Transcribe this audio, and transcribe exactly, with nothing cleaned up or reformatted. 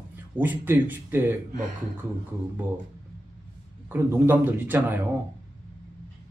오십 대, 육십 대 막 그, 그, 그, 뭐 그런 농담들 있잖아요.